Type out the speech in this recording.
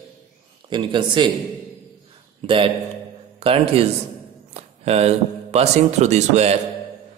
Then you can say that current is passing through this wire.